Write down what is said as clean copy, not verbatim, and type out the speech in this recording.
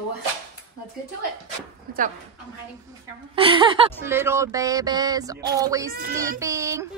Let's get to it. What's up? I'm hiding from the camera. Little babies always sleeping.